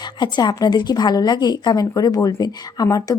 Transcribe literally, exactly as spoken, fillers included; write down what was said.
আচ্ছা, আপনাদের কি ভালো লাগে? কমেন্ট করে বলবেন। আমার তো।